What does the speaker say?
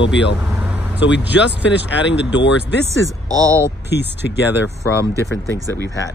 Mobile. So we just finished adding the doors. This is all pieced together from different things that we've had.